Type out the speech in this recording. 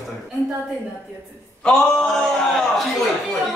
エンターテイナーってやつです。ああ、黄色い。